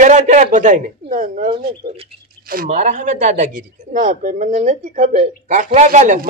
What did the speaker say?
હેરાન કર્યા બધાયને. ના ના, નહીં કરું. અને મારા સામે દાદાગીરી કરે. ના ભાઈ, મને નથી ખબર. કાખલા ગાલે.